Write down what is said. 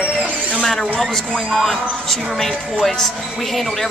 No matter what was going on, she remained poised. We handled